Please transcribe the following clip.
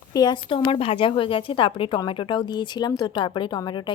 পেঁয়াজ তো আমার ভাজা হয়ে গেছে, তারপরে টমেটোটাও দিয়েছিলাম। তো তারপরে টমেটোটা।